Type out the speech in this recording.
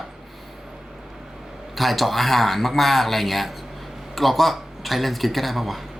ถ่ายเจาะอาหารมากๆอะไรเงี้ย เราก็ใช้เลนส์ kit ก็ได้ปะวะ